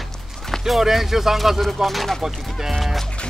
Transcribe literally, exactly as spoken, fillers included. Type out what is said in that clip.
今日練習参加する子はみんなこっち来て。